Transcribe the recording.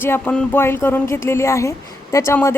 जी आपण बॉईल करून घेतलेली आहे त्याच्यामध्ये.